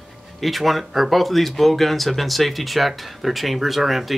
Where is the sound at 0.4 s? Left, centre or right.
Centre.